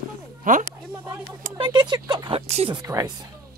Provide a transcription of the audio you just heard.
Huh? I get you. Go, Jesus Christ.